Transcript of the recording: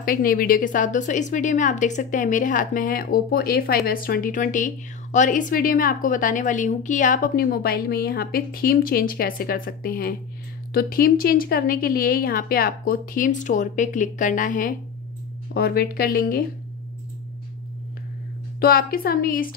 एक नई वीडियो के साथ। दोस्तों इस वीडियो में आप देख सकते हैं मेरे हाथ में है Oppo A5s 2020 और इस वीडियो में आपको बताने वाली हूँ कि आप अपने मोबाइल में यहाँ पे थीम चेंज कैसे कर सकते हैं। तो थीम चेंज करने के लिए यहाँ पे आपको थीम स्टोर पे क्लिक करना है और वेट कर लेंगे। तो आपके सामने इस